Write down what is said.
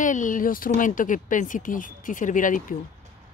È lo strumento che pensi ti servirà di più?